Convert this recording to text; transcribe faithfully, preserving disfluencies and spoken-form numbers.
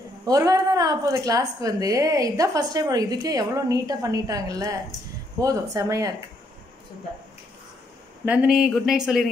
ஒரு வாரம் தான் நான் போகுது கிளாஸ்க்கு வந்து. இதுதான் ஃபர்ஸ்ட் டைம். இதுக்கே எவ்வளோ நீட்டாக பண்ணிட்டாங்கல்ல, போதும், செமையாக இருக்கு. Super. Nandini, good night சொல்லிருங்க.